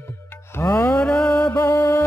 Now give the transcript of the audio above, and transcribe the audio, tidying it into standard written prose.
হারাবার।